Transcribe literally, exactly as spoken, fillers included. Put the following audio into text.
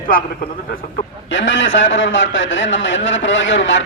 ಆಗಬೇಕು ಅನ್ನೋದಂದ್ರೆ ಸಂತೋಷ. M L A ಸಾಹೇಬರವರು ಮಾಡ್ತಾ ಇದ್ದಾರೆ, ನಮ್ಮ ಎಲ್ಲರ ಪರವಾಗಿ ಅವರು ಮಾಡ್ತಾ.